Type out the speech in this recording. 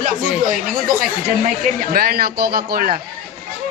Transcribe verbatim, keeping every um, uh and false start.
Wala ko oy, ningon ko kay John Michael niya. Brand ng Coca-Cola.